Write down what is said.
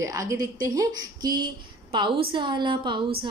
आगे देखते हैं कि पाऊस आला पाऊस।